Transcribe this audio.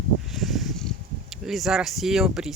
І зараз її обрізати.